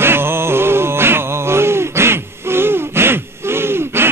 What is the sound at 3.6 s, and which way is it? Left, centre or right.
Gasp, right.